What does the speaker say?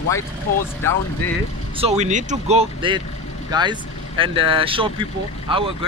White poles down there. So we need to go there, guys, and show people how we're going.